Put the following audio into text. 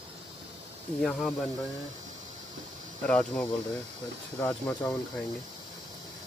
यहाँ बन रहे हैं राजमा, बोल रहे हैं आज राजमा चावल खाएंगे।